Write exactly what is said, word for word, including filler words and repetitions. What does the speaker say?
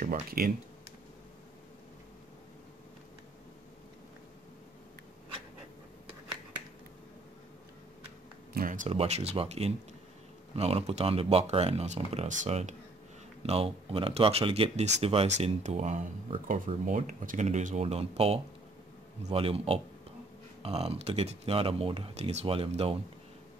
Back in. All right, so the battery is back in. I'm not gonna put on the back right now, so I'm gonna put it aside. Now, I'm gonna to actually get this device into um, recovery mode, what you're gonna do is hold down power, volume up. Um, to get it in the other mode, I think it's volume down.